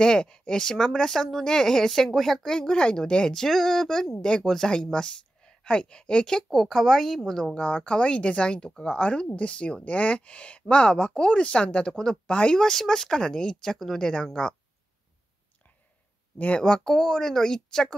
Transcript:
で、島村さんのね、1500円ぐらいので十分でございます。はい。結構可愛いものが、可愛いデザインとかがあるんですよね。まあ、ワコールさんだとこの倍はしますからね、一着の値段が。ね、ワコールの一着。